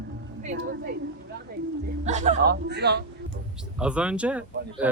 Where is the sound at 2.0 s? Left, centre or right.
Right.